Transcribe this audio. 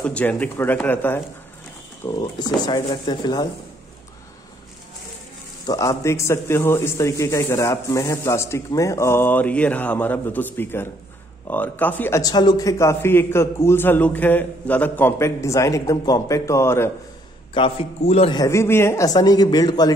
कुछ generic product रहता है, तो इसे साइड रखते हैं फिलहाल। तो आप देख सकते हो इस तरीके का एक रैप में है प्लास्टिक में, और ये रहा हमारा ब्लूटूथ स्पीकर। और काफ़ी अच्छा लुक है, काफ़ी एक कूल सा लुक है, ज़्यादा कॉम्पैक्ट डिज़ाइन, एकदम कॉम्पैक्ट और काफ़ी कूल और हैवी भी है। ऐसा नहीं कि बिल्ड क्वालिटी।